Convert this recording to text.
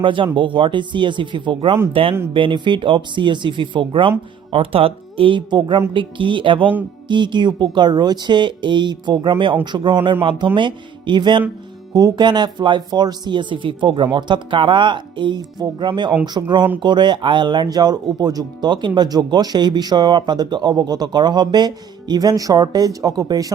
আমরা জানবো what is CSEP program, then benefit of CSEP program, অর্থাৎ এই প্রোগ্রামটি কি এবং কি কি উপকার রয়েছে এই প্রোগ্রামে অংশগ্রহণের মাধ্যমে। Even who can apply for CSEP program, অর্থাৎ কারা এই প্রোগ্রামে অংশগ্রহণ করে আয়ারল্যান্ড যাওয়ার উপযুক্ত কিংবা যোগ্য, সেই বিষয়েও আপনাদেরকে অবগত করা হবে। Even shortage occupation.